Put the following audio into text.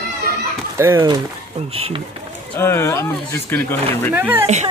Oh, oh shoot. I'm just going to go ahead and rip these.